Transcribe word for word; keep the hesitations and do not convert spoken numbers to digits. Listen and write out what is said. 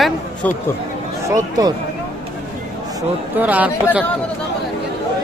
সত্তর। সত্তর, সত্তর আর পঁচাত্তর।